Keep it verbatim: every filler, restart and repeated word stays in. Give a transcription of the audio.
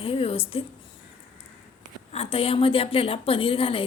व्यवस्थित. आता यामध्ये आपल्याला पनीर घालायचं.